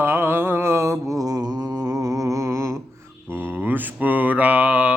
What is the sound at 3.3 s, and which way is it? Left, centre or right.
Mantra, right.